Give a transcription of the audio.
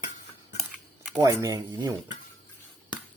ก้อยแมงอีนิ่ว